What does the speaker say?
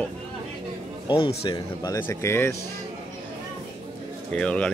11, me parece que es, que organiza.